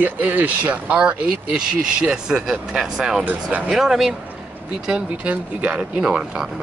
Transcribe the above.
R8-ish sound and stuff. You know what I mean? V10, V10, you got it. You know what I'm talking about.